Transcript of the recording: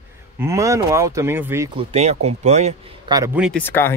Manual também o veículo tem, acompanha. Cara, bonito esse carro, hein?